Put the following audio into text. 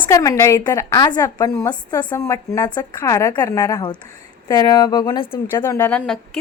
नमस्कार मंडळी, तर आज आपण मस्त असं मटणाचं खारं करणार आहोत. तर बघूनच तुमच्या तोंडाला नक्कीच.